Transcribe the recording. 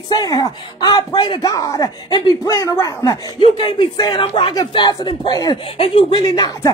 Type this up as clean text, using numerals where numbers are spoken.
Saying, I pray to God and be playing around. You can't be saying I'm rocking, fasting and praying and you really not.